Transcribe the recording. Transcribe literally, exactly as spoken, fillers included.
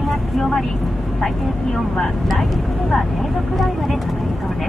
が強まり、最低気温は内陸ではれいどくらいまで下がりそうです。